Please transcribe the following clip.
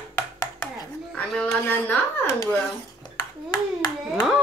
A Milana na água.